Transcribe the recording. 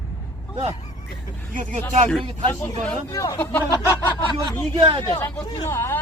자, 이거, 자, 이거 다시 이거는 이건 이겨야 돼.